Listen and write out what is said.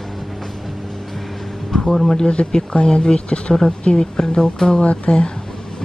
Форма для запекания 249, продолговатая.